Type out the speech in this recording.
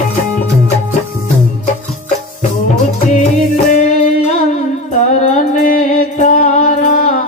પૂછી લે અંતરને તારા.